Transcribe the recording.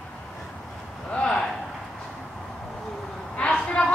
Good. Ask her to